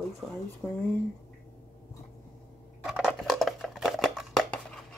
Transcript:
Wait for ice cream.